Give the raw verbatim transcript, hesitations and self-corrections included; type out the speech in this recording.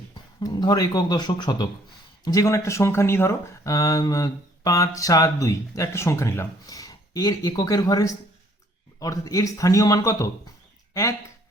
ধরো একক, দশক, শতক, যে কোনো একটা সংখ্যা নিয়ে ধরো পাঁচ সাত দুই একটা সংখ্যা নিলাম। এর এককের ঘরে, অর্থাৎ এর স্থানীয় মান কত? এক।